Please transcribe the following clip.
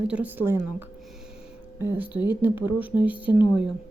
Рослинок. Стоїть непорушною стіною.